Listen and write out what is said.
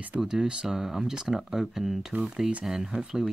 Still do, so I'm just gonna open two of these and hopefully we